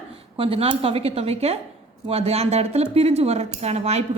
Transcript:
கொஞ்ச நாள் துவைக்க துவைக்க அது அந்த இடத்துல பிரிஞ்சு வர்றதுக்கான வாய்ப்பு.